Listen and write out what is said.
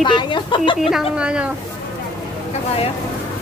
Kabayo. Titi ng ano. Kabayo.